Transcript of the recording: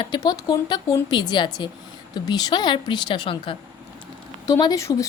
চারটে পদ কোনটা কোন পেজে আছে, তো বিষয় আর পৃষ্ঠা সংখ্যা। তোমাদের।